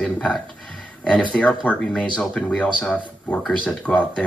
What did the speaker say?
Impact. And if the airport remains open, we also have workers that go out there.